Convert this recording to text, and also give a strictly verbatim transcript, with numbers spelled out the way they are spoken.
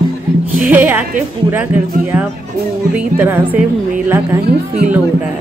ये आके पूरा कर दिया, पूरी तरह से मेला का ही फील हो रहा है।